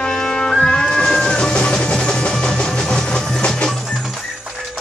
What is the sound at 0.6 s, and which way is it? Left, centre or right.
Cat, centre.